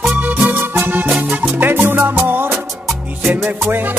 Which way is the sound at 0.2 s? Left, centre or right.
Right.